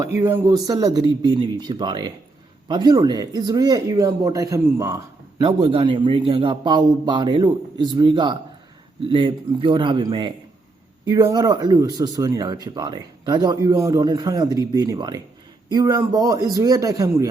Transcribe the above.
အီရန်ကိုဆက်လက်သတိပေးနေပြီဖြစ်ပါတယ်။ဘာဖြစ်လို့လဲ။အစ္စရေးရဲ့အီရန်ပေါ်တိုက်ခိုက်မှုမှာနောက်ကွယ်ကနေအမေရိကန်ကပါဝပါတယ်လို့အစ္စရေးကလည်းပြောထားပေမဲ့အီရန်ကတော့အဲ့လိုစွပ်စွဲနေတာပဲဖြစ်ပါတယ်။ဒါကြောင့်အီရန်ကိုဒေါ်နယ်ထရန့်ကသတိပေးနေပါတယ်။အီရန်ပေါ်အစ္စရေးရဲ့တိုက်ခိုက်မှုတွေ။